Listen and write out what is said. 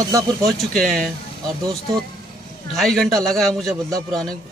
बदलापुर पहुंच चुके हैं और दोस्तों 2.5 घंटा लगा है मुझे बदलापुर आने।